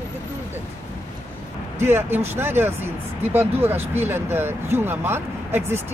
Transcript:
Geduldet. Der im Schneidersitz die Bandura spielende junge Mann existiert.